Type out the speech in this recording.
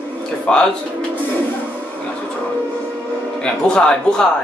Qué falso. Venga, sí, chaval. Venga, empuja, empuja.